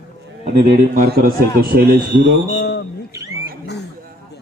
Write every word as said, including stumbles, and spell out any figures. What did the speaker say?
आणि raiding marker असेल तो शैलेश गुरव.